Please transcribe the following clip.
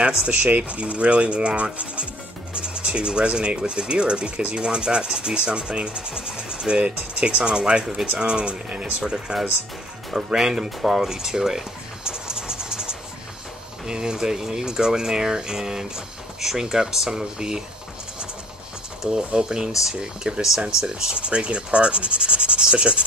That's the shape you really want to resonate with the viewer, because you want that to be something that takes on a life of its own and it sort of has a random quality to it. And you can go in there and shrink up some of the little openings to give it a sense that it's breaking apart and such a